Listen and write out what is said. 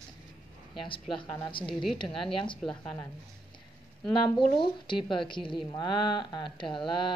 Yang sebelah kanan sendiri dengan yang sebelah kanan. 60 dibagi 5 adalah